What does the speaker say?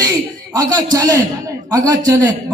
अगर चले, अगर चले।